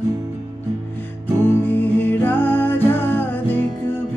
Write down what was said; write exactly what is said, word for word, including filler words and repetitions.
তুমি রাজা।